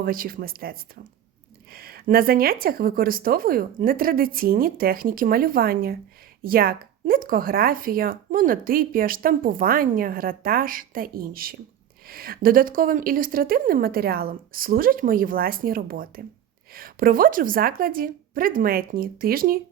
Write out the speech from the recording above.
Мистецтва. На заняттях використовую нетрадиційні техніки малювання, як ниткографія, монотипія, штампування, гратаж та інші. Додатковим ілюстративним матеріалом служать мої власні роботи. Проводжу в закладі предметні тижні.